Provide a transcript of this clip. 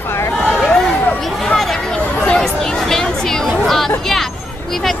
Far? We've had everyone from Cloris Leachman to, we've had